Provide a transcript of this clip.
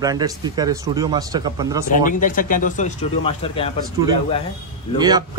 Branded speaker है, studio master का 1500। Branding देख सकते हैं दोस्तों, स्टूडियो मास्टर का यहाँ पर स्टूडियो हुआ है। ये आपका।